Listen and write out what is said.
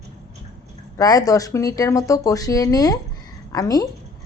প্রায় 10 মিনিটের মতো কষিয়ে নিয়ে আমি।